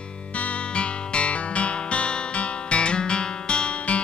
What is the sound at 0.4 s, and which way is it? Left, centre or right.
Music, left.